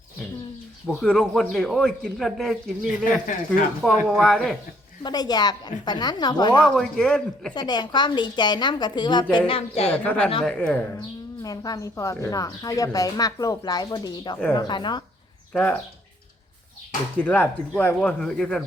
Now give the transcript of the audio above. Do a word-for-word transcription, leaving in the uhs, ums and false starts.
เออบ่คือลงคนนี่โอ้ยกินนั่นแน่กินนี่แน่คือพ่อบ่ว่าเด้ บ่ได้อยากอันปานนั้นเนาะพ่อ บ่ เนาะ บ่กิน แสดงความดีใจน้ำก็ถือว่าเป็นน้ำใจ เออเท่านั้นแหละเออ อืมแม่นความมีพอพี่น้องเฮาอย่าไปมักโลภหลายบ่ดีดอกเนาะค่ะเนาะ ถ้าไปกินลาบกินกล้วยบ่หือจังซั่น